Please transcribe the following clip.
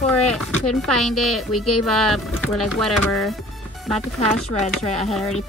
For it, couldn't find it. We gave up. We're like, whatever. I'm at the cash register. I had already